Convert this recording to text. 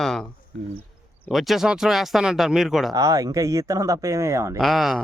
వచ్చే సంవత్సరం వేస్తానంటారు మీరు కూడా. ఇంకా ఈ విత్తనం తప్ప ఏమేయమండి.